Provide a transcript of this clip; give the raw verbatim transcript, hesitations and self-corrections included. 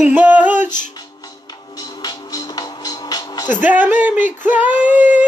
Much? Does that make me crazy?